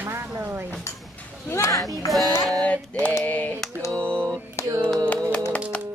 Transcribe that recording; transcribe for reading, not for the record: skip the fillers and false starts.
มากเลย Happy birthday to you.